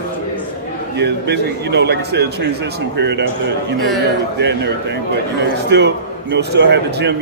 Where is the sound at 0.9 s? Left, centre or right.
Right.